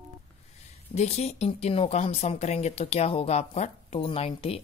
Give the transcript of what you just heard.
देखिए इन तीनों का हम सम करेंगे तो क्या होगा आपका 290।